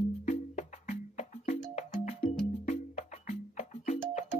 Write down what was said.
(no speech)